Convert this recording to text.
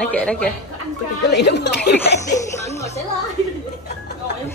Nó kìa, nó kìa. Cái liền nó.